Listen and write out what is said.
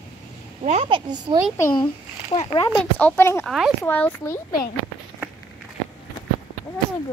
Rabbit is sleeping. Rabbit's opening eyes while sleeping. This is a good.